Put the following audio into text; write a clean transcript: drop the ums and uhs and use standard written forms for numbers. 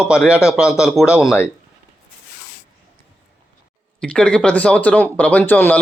పర్యాటక ప్రాంతాలు కూడా ఉన్నాయి. ఇక్కడికి ప్రతి సంవత్సరం ప్రపంచం.